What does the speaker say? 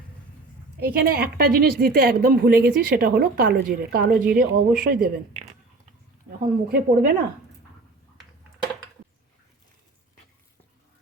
এখানে একটা জিনিস দিতে একদম ভুলে গেছি, সেটা হলো কালো জিরে। কালো জিরে অবশ্যই দেবেন, যখন মুখে পড়বে না।